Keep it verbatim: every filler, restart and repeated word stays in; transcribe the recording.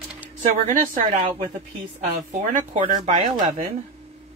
So we're gonna start out with a piece of four and a quarter by eleven.